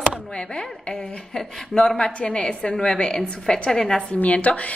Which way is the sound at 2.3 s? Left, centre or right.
Left.